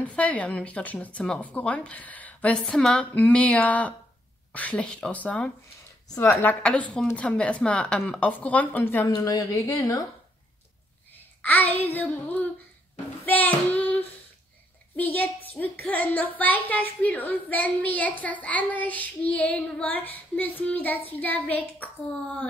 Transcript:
Wir haben nämlich gerade schon das Zimmer aufgeräumt, weil das Zimmer mega schlecht aussah. Es lag alles rum, jetzt haben wir erstmal aufgeräumt und wir haben eine neue Regel, ne? Also, wenn wir jetzt, wir können noch weiterspielen und wenn wir jetzt was anderes spielen wollen, müssen wir das wieder wegräumen.